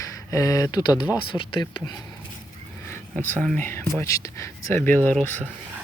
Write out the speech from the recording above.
Тут два сорти. От самі бачите, це Біла Роса.